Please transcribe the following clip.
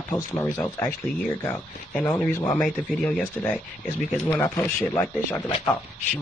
Posted my results actually a year ago, and the only reason why I made the video yesterday is because when I post shit like this, y'all be like, oh, she